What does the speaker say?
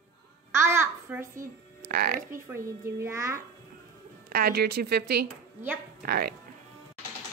I got first before you do that. Add your 250? Yep. All right.